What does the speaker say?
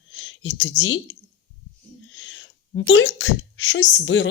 І тоді бульк, щось виросло.